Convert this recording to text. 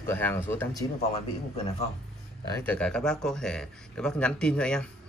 Cửa hàng ở số 89 Vòng Văn Vĩ, Ngô Quyền, Hải Phòng. Đấy, kể cả các bác có thể các bác nhắn tin cho em.